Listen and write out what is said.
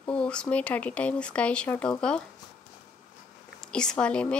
वो उसमें 30 time sky shot होगा इस वाले में।